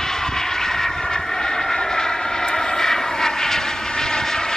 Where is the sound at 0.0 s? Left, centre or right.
Centre.